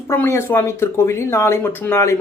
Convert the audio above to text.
சுப்பிரமணிய சுவாமி திருக்கோவிலில் நாளை மற்றும் நாளை.